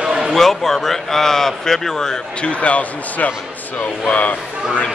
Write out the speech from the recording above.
Well, Barbara, February of 2007, so we're in